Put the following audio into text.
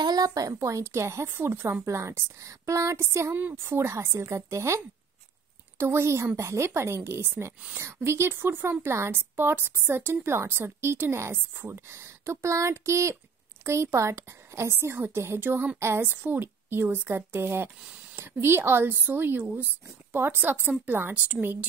पहला पॉइंट क्या है? Food from plants. Plant से हम फूड हासिल करते हैं, तो वही हम पहले पढ़ेंगे इसमें। We get food from plants. Parts of certain plants are eaten as food. तो प्लांट के कई पार्ट ऐसे होते हैं जो हम as food use करते हैं। We also use parts of some plants to make